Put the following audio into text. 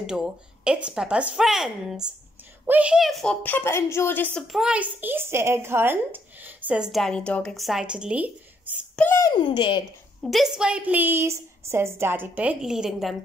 Door. It's Peppa's friends. We're here for Peppa and George's surprise Easter egg hunt, says Danny Dog excitedly. Splendid! This way, please, says Daddy Pig, leading them.